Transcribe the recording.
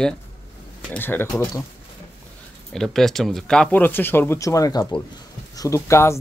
শাড়িটা খোলো তো, এটা পেস্টের মধ্যে কাপড় হচ্ছে সর্বোচ্চ মানের কাপড়, শুধু কাজ।